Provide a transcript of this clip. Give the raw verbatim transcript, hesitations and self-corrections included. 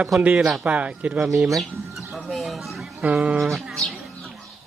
คนดีล่ะป้าคิดว่ามีไหม บ่มี เออ